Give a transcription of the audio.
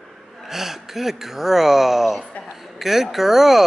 Good girl. Good girl.